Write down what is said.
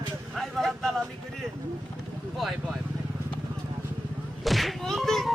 ভাই বাড়ার দালালি করে। বয় বয়। মন্দি।